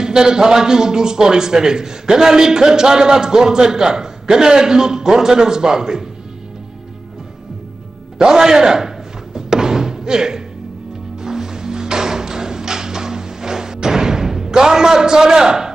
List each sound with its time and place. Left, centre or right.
0.0 s a man's voice: right
8.2 s slam: right
11.2 s music: centre